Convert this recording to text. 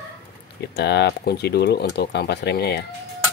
Kita kunci dulu untuk kampas remnya ya.